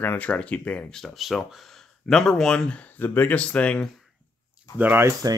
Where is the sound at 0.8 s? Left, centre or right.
Centre.